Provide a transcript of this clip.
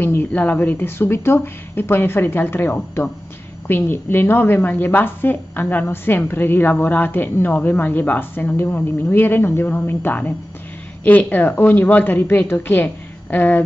Quindi la lavorerete subito e poi ne farete altre 8. Quindi le 9 maglie basse andranno sempre rilavorate 9 maglie basse, non devono diminuire, non devono aumentare. E ogni volta ripeto che